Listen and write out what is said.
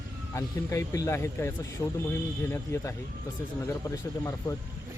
आणखीन काही पिल्लं आहेत का याचा शोध मोहीम घेण्यात येत आहे. तसेच नगर परिषदेमार्फत.